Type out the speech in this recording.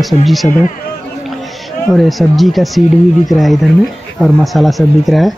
सब्जी सब है और ये सब्जी का सीड भी बिक रहा है इधर में और मसाला सब बिक रहा है।